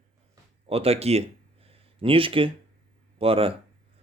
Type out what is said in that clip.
Отакі ніжки, пара.